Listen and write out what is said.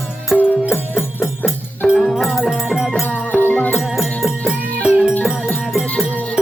ஆளானதாமர.